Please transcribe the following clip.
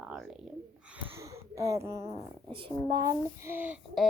Şimdi ben.